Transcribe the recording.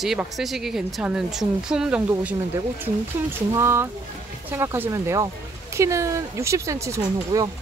막 쓰시기 괜찮은 중품 정도 보시면 되고 중품 중하 생각하시면 돼요. 키는 60cm 전후고요.